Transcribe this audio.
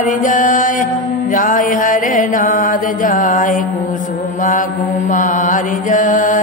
Jai Jai Harnath Jai Kusuma Kumari Jai.